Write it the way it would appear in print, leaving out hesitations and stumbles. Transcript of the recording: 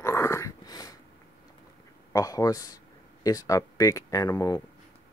A horse is a big animal.